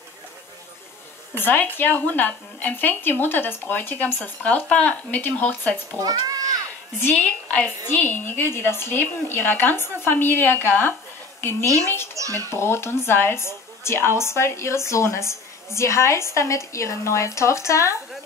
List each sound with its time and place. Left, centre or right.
1.3 s speech: left
5.9 s a child's voice: right
7.0 s a woman's voice: left
12.2 s a child's voice: right
12.4 s a woman's voice: left